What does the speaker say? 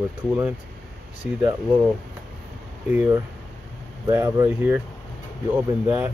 With coolant. See that little air valve right here? You open that.